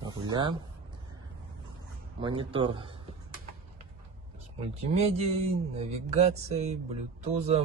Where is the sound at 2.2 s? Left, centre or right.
Centre.